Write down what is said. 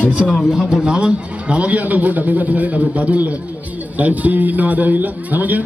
ඉස්සෙල්ලාම අපි අහමු නම කියන්න පොඩ්ඩක් මේ පැත්තට හැරෙන්න. අපි බදුල්ල ලයිෆ් ටීවී ඉන්නවා අද ඇවිල්ලා. නම කියන්න.